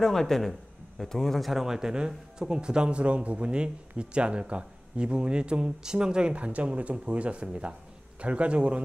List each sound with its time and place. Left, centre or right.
0.0 s a man's voice: centre; by 8.8 s right